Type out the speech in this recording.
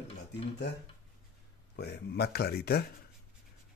La tinta, pues más clarita.